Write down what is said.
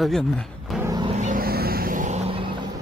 Здоровенная.